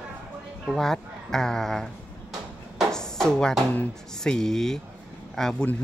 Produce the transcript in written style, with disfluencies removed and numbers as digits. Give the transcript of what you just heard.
วัด สุวรรณศรี บุญ